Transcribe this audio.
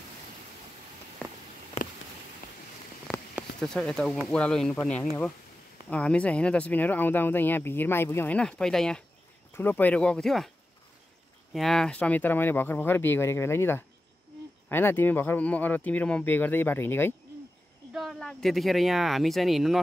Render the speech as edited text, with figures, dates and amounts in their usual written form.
यस्तो छ, यता ओह्रालो हिँड्नुपर्ने हामी। अब हामी चाहिँ होइन दर्शकबिनहरू आउँदा आउँदा यहाँ भिरमा आइपुग्यौँ होइन। पहिला यहाँ ठुलो पहिरो गएको थियो। यहाँ समिता र मैले भर्खर भर्खर बिहे गरेको बेला नि त होइन, तिमी भर्खर म र तिमी र म बिहे गर्दै यही बाटो हिँडेको है। त्यतिखेर यहाँ हामी चाहिँ नि हिँड्नु।